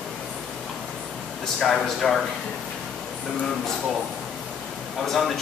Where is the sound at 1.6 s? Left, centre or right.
Centre.